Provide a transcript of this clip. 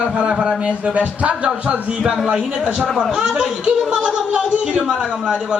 ফারা ফারা মেজ star জলসা জি বাংলা হিনে দেশের বড়। কিরম মালা গামলা দি। কিরম মালা গামলা দি।